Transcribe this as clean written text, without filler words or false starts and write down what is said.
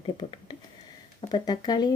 போட்டுக்கிட்டு அப்போ தக்காளியும்.